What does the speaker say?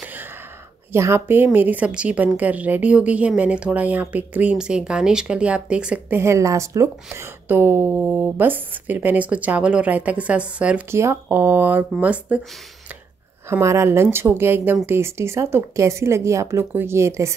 यहाँ पे मेरी सब्जी बनकर रेडी हो गई है। मैंने थोड़ा यहाँ पे क्रीम से गार्निश कर लिया, आप देख सकते हैं लास्ट लुक। तो बस फिर मैंने इसको चावल और रायता के साथ सर्व किया और मस्त हमारा लंच हो गया एकदम टेस्टी सा। तो कैसी लगी आप लोग को ये रेसिपी?